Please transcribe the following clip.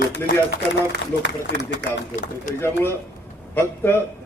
झोपलेली असताना लोकप्रतिनिधी काम करतो. त्याच्यामुळं फक्त.